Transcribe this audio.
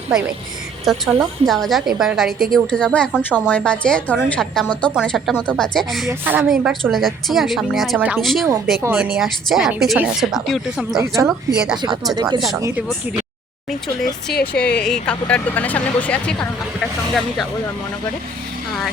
Bye bye. তো চলো যাওয়া যাক, এবার গাড়িতে গিয়ে উঠে যাবো। এখন সময় বাজে ধরুন 7টা মতো, 6:45 মতো বাজে। আর আমি এবার চলে যাচ্ছি। আর সামনে আছে আমার পিসি, ও ব্যাগ নিয়ে নিয়ে আসছে, আর পেছনে আছে বাবা। তো চলো গিয়ে দেখা হচ্ছে তোমাদের সঙ্গে। দেবো কি। আমি চলে এসেছি, এসে এই কাকুটার দোকানের সামনে বসে আছি, কারণ কাকুটার সঙ্গে আমি যাবো ধর্মনগরে। আর